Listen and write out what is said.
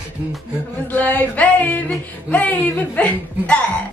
I was like, baby, baby, baby.